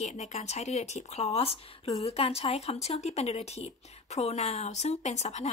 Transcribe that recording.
ในการใช้ relative clause หรือการใช้คำเชื่อมที่เป็น relative pronoun ซึ่งเป็นสรรพนาม